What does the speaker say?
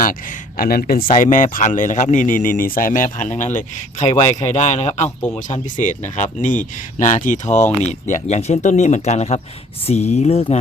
ๆ อันนั้นเป็นไซส์แม่พันธุ์เลยนะครับ นี่นี่นี่นี่ไซส์แม่พันธุ์ทั้งนั้นเลย ใครไวใครได้นะครับ เอ้าโปรโมชั่นพิเศษนะครับ นี่นาทีทองนี่อย่างเช่นต้นนี้เหมือนกันนะครับ สีเลิกง